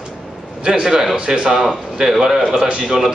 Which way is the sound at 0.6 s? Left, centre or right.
Centre.